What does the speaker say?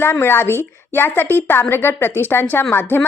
मिळावी यासाठी ताम्रगड प्रतिष्ठानच्या माध्यमातून.